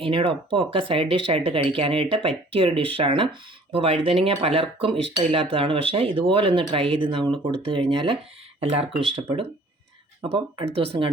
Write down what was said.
ഇതിനോടൊപ്പമൊക്കെ side ഡിഷായിട്ട് കഴിക്കാനായിട്ട് പറ്റിയൊരു ഡിഷാണ്. അപ്പോൾ വഴുതനങ്ങ പലർക്കും ഇഷ്ടമില്ലാത്തതാണ്. പക്ഷേ ഇതുപോലൊന്ന് ട്രൈ ചെയ്ത് നമ്മൾ കൊടുത്തു കഴിഞ്ഞാൽ എല്ലാവർക്കും ഇഷ്ടപ്പെടും. അപ്പം അടുത്ത ദിവസം.